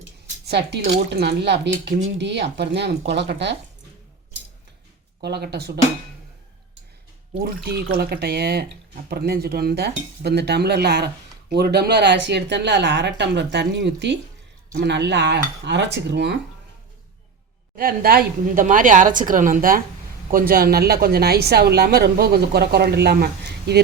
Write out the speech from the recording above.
சட்டியில் போட்டு நல்லா அப்படியே கிண்டி அப்புறம் தான் அந்த கொலக்கட்டை சுடணும். உருட்டி கொலக்கட்டையை அப்புறம் தான் சுடணும். இந்த இப்போ இந்த டம்ளரில் ஒரு டம்ளர் அரிசி எடுத்தோம்ல, அதில் அரை டம்ளர் தண்ணி ஊற்றி நம்ம நல்லா அரைச்சிக்கிருவோம். இந்தா இப்போ இந்த மாதிரி அரைச்சிக்கிறோம். இந்த கொஞ்சம் நல்லா கொஞ்சம் நைஸாகவும் இல்லாமல் ரொம்ப கொஞ்சம் குறை குறைன்னு இல்லாமல் இது.